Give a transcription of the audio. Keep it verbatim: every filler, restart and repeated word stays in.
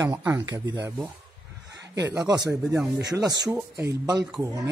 Siamo anche a Viterbo e la cosa che vediamo invece lassù è il balcone.